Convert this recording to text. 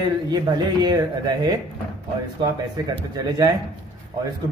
ये भले ये रहे और इसको आप ऐसे करते चले जाएं और इसको।